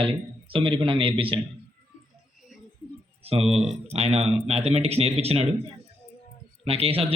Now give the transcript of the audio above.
So మీరు ఇప్పుడు నాకు నేర్పించండి. సో ఆయన మ్యాథమెటిక్స్ నేర్పించినాడు. నాకు ఏ సబ్జెక్ట్.